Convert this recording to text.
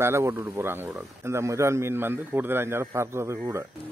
வேலை போட்டுட்டு போகிறாங்க கூட. இந்த முருவல் மீன் வந்து கூடுதலாக இஞ்சாலும் படுறது கூட.